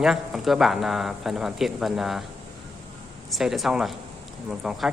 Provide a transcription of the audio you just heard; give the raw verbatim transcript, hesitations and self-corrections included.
Nhá. Còn cơ bản là phần hoàn thiện phần xây đã xong rồi. Một phòng khách.